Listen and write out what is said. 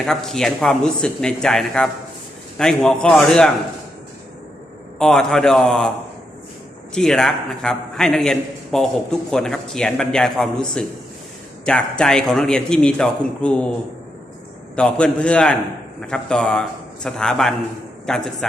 นะครับ เขียนความรู้สึกในใจนะครับ ในหัวข้อเรื่องอทด ที่รักนะครับ ให้นักเรียนป .6 ทุกคนนะครับ เขียนบรรยายความรู้สึก จากใจของนักเรียนที่มีต่อคุณครู ต่อเพื่อนๆนะครับ ต่อสถาบันการศึกษา